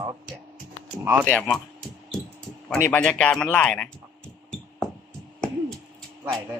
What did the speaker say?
เอาแต่เหมาะ วันนี้บรรยากาศมันไล่นะ ไล่เลย